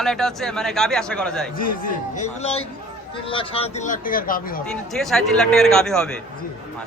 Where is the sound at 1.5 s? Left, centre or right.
Left.